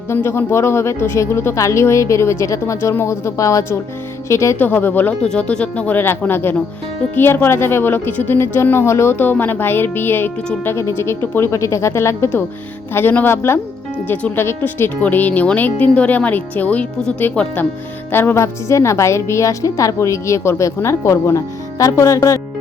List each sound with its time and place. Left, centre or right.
0.1 s a woman's voice: left
4.5 s speech: left
5.2 s a woman's voice: centre; by 13.6 s left
14.1 s speech: centre
14.3 s a woman's voice: left; by 17.5 s centre
18.1 s a woman's voice: left